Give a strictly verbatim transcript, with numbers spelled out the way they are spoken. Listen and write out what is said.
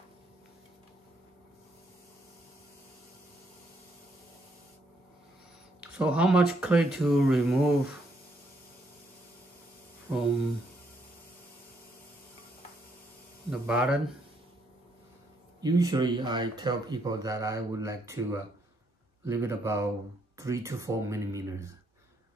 So how much clay to remove from the bottom? Usually I tell people that I would like to uh, leave it about three to four millimeters.